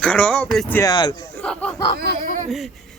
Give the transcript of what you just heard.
કરો સ્પેશિયલ.